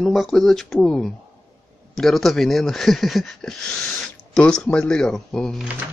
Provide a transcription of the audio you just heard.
Numa coisa tipo Garota Veneno. Tosco, mas legal.